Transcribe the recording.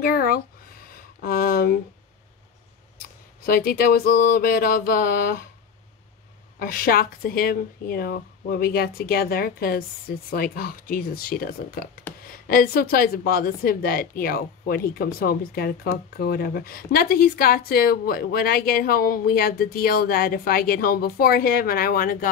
girl. So I think that was a little bit of a shock to him, you know, when we got together, because it's like, oh, Jesus, she doesn't cook. And sometimes it bothers him that, you know, when he comes home, he's got to cook or whatever. Not that he's got to. When I get home, we have the deal that if I get home before him and I want to go